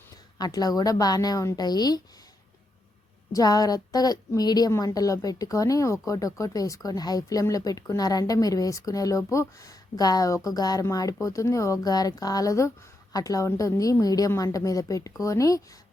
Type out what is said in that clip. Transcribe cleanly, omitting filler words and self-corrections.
అట్లా కూడా బాగానే ఉంటాయి. జాగ్రత్తగా మీడియం మంటలో పెట్టుకొని ఒక్కోటి ఒక్కోటి వేసుకోండి. హై ఫ్లేమ్లో పెట్టుకున్నారంటే మీరు వేసుకునే లోపు ఒక గారె మాడిపోతుంది, ఒక గారె కాలదు, అట్లా ఉంటుంది. మీడియం మంట మీద పెట్టుకొని.